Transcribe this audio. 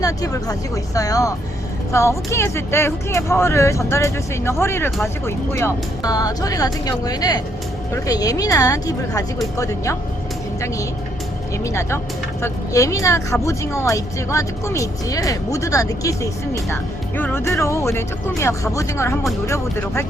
팁을 가지고 있어요. 그래서 후킹했을 때 후킹의 파워를 전달해 줄 수 있는 허리를 가지고 있고요. 철이 같은 경우에는 이렇게 예민한 팁을 가지고 있거든요. 굉장히 예민하죠? 그래서 예민한 갑오징어와 입질과 쭈꾸미 입질을 모두 다 느낄 수 있습니다. 이 로드로 오늘 쭈꾸미와 갑오징어를 한번 노려보도록 할게요.